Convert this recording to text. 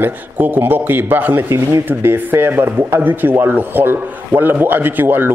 Kooku mbokk yi baax na ci li ñuy tuddee feebar bu aju ci wàllu xol wala bu aju ci wàllu.